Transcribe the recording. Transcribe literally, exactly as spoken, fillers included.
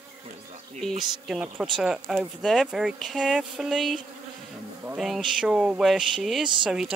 Where's that? He's going to put her over there very carefully, being sure where she is so he